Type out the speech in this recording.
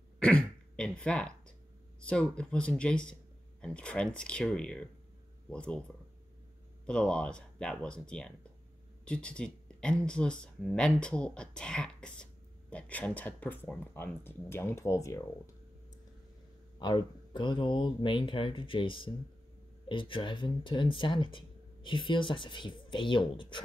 In fact, so it wasn't Jason, and Trent's career was over. But alas, that wasn't the end. Due to the endless mental attacks that Trent had performed on the young 12-year-old, our good old main character Jason is driven to insanity. He feels as if he failed Trent.